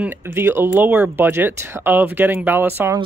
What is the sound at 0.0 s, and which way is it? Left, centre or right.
Speech, centre.